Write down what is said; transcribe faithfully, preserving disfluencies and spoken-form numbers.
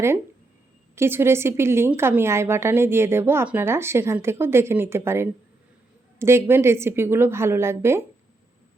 কিছু রেসিপির লিঙ্ক আমি আই বাটনে দিয়ে দেব, আপনারা সেখান থেকেও দেখে নিতে পারেন। দেখবেন রেসিপিগুলো ভালো লাগবে।